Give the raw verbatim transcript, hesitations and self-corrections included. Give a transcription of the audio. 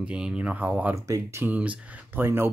Game. You know how a lot of big teams play no